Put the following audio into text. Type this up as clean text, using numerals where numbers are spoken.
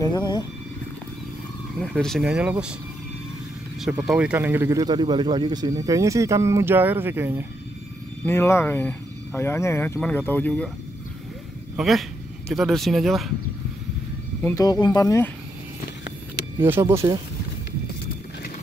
Aja lah ya. Ini dari sini aja lah bos. Siapa tahu ikan yang gede-gede tadi balik lagi ke sini. Kayaknya sih ikan mujair sih kayaknya. Nila kayaknya. Kayaknya ya, cuman nggak tahu juga. Oke, kita dari sini aja lah. Untuk umpannya biasa bos ya.